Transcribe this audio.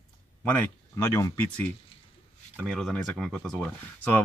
Van egy nagyon pici, de miért oda nézek, amikor ott az óra. Szóval.